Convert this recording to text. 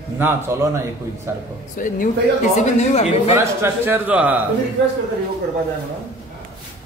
ना, चलो ना एकूय सारको. So new TCP new infrastructure जो आहा. तुमी रिक्वेस्ट करता रिवोक करपा जाय म्हणून.